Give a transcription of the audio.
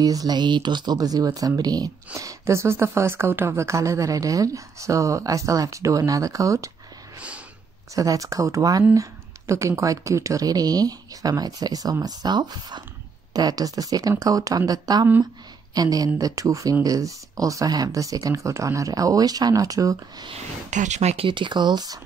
Is late or still busy with somebody. This was the first coat of the color that I did, so I still have to do another coat. So that's coat one, looking quite cute already, if I might say so myself. That is the second coat on the thumb, and then the two fingers also have the second coat on it. I always try not to touch my cuticles.